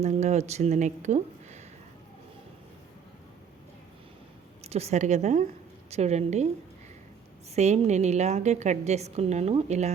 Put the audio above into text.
అందంగా వచ్చింది నెక్. చూసారు కదా, చూడండి. సేమ్ నేను ఇలాగే కట్ చేసుకున్నాను. ఇలా.